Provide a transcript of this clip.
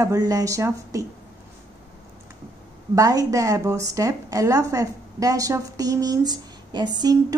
Double dash of t. By the above step, L of f dash of t means s into